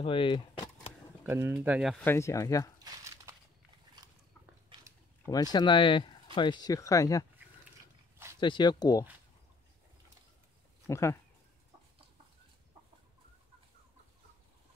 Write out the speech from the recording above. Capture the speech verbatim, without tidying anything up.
会跟大家分享一下。我们现在会去看一下这些果，我看。